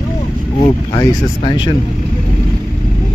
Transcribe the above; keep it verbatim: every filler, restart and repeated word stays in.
ओ भाई सस्पेंशन।